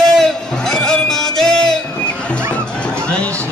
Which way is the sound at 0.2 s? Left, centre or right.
Centre.